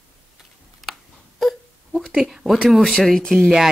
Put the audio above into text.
Ух ты, вот ему все эти.